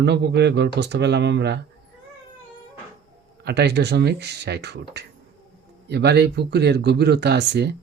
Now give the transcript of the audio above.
পুকুরের গড় প্রস্থ পেলাম আমরা 28.60 ফুট। এবার এই পুকুরের গভীরতা আছে।